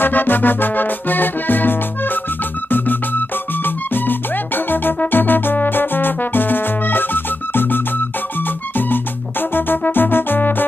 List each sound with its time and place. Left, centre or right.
0.0 s music: left
9.5 s music: left